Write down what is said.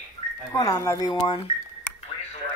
Hold on, everyone.